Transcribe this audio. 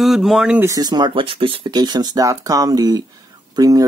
Good morning, this is smartwatchspecifications.com, the premier